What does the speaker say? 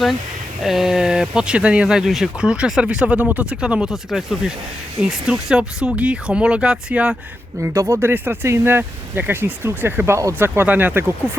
Pod siedzeniem znajdują się klucze serwisowe do motocykla. Do motocykla jest również instrukcja obsługi, homologacja, dowody rejestracyjne, jakaś instrukcja chyba od zakładania tego kufra.